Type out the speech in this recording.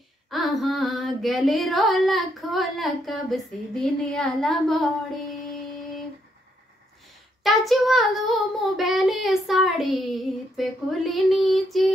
आहा गले रोला खोला कब सी दिन आला बॉडी। टच वालो मोबाइल साड़ी त्वे कुली नीची।